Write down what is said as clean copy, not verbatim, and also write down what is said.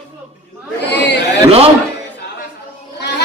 Belum?